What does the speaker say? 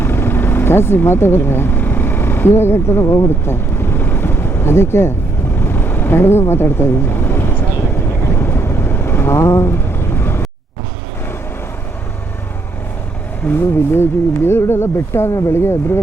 ಜಾಸ್ತಿ ಮಾತಾಡಿದ್ರೆ ಇರೋ ಗಂಟಲು ಹೋಗ್ಬಿಡುತ್ತೆ, ಅದಕ್ಕೆ ಕಡಿಮೆ ಮಾತಾಡ್ತಾ ಇದ್ದೀನಿ. ಹಾಂ, ಇನ್ನು ವಿಲೇಜು ಇಲ್ಲಿ ಎಲ್ಲ ಬೆಟ್ಟನೇ ಬೆಳಗ್ಗೆ ಎದ್ರ.